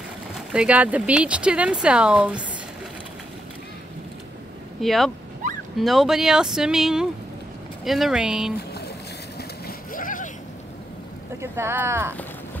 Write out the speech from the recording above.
They got the beach to themselves. Yep. Nobody else swimming in the rain. Look at that.